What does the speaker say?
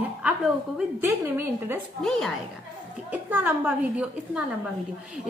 आप लोगों को भी देखने में इंटरेस्ट नहीं आएगा कि इतना लंबा वीडियो, इतना लंबा वीडियो।